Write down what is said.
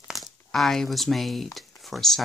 I was made for